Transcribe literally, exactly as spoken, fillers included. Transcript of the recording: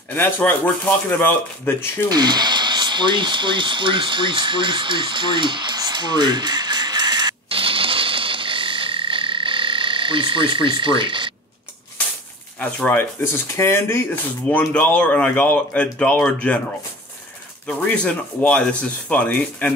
And that's right, we're talking about the Chewy Spree, Spree, Spree, Spree, Spree, Spree, Spree, Spree. Spree, Spree, Spree, Spree. That's right. This is candy. This is one dollar, and I got it at Dollar General. The reason why this is funny, and